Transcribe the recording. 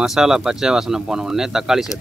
மசாலா பச்சை வாசனை போன உடனே தக்காளி சேர்த்து.